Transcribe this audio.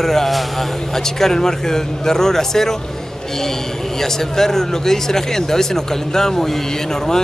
Achicar el margen de error a cero y aceptar lo que dice la gente. A veces nos calentamos y es normal.